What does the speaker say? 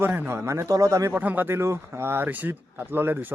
হেন হয়। মানে তলত আমি প্ৰথম কাটিলোঁ ৰিচিপ্ট, তাত ল'লে 200।